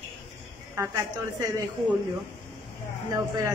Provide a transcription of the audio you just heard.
A 14 de julio, la operación.